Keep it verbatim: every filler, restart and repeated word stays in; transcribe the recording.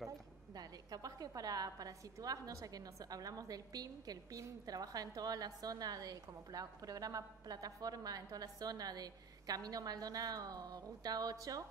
Dale, capaz que para, para situarnos, ya que nos hablamos del P I M, que el P I M trabaja en toda la zona de, como pla, programa plataforma en toda la zona de Camino Maldonado, Ruta ocho.